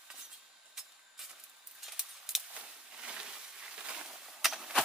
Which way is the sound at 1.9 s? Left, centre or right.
Centre.